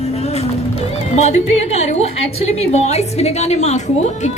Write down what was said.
మధుప్రియ గారు, యాక్చువల్లీ మీ వాయిస్ వినగానే మాకు.